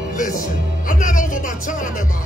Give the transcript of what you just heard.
Listen, I'm not over my time, am I?